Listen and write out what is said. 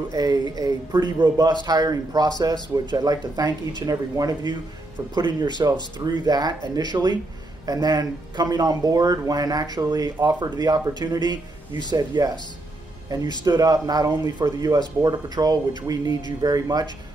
A pretty robust hiring process, which I'd like to thank each and every one of you for putting yourselves through that initially, and then coming on board when actually offered the opportunity, you said yes. And you stood up not only for the U.S. Border Patrol, which we need you very much,